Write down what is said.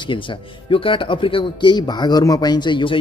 छ। यो काठ अफ्रिकाको केही भागहरूमा पाइन्छ। यो।